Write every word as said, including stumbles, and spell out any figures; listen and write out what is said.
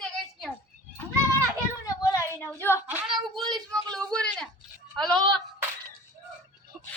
હમણાં મારા ખેડૂતને બોલાવીને આવું જો. હમણાં હું પોલીસ મોકલું, ઉભું રહીને. હલો.